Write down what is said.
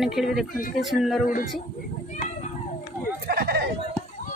ଖେଳିବେ। ଦେଖନ୍ତୁ କେତେ ସୁନ୍ଦର ଉଡ଼ୁଛି।